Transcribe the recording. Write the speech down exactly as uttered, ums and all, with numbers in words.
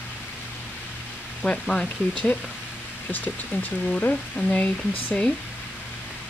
Wet my Q-tip, just dipped it into the water, and there you can see.